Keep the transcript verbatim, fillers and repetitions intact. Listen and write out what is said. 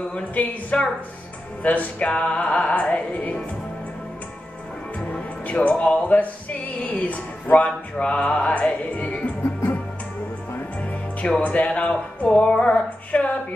Deserts the sky, till all the seas run dry. Till then I'll worship.